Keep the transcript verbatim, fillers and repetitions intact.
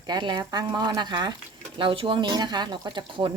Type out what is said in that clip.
แก๊สแล้วตั้งหม้อนะคะ เราช่วงนี้นะคะ เราก็จะคน